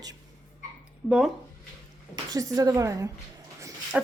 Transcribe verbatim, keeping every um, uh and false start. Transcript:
Bo wszyscy zadowoleni. A